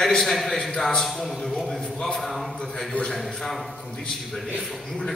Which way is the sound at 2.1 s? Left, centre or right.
Centre.